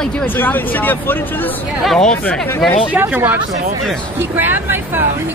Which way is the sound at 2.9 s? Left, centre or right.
Right.